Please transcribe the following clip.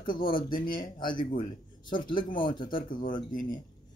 تركض ورا الدنيا، هذا يقول لي صرت لقمة وانت تركض ورا الدنيا.